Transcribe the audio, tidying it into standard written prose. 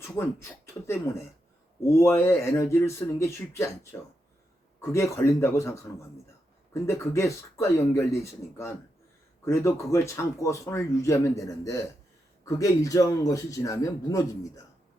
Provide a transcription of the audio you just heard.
축은 축토 때문에 오화의 에너지를 쓰는 게 쉽지 않죠. 그게 걸린다고 생각하는 겁니다. 근데 그게 습과 연결돼 있으니까 그래도 그걸 참고 손을 유지하면 되는데 그게 일정한 것이 지나면 무너집니다.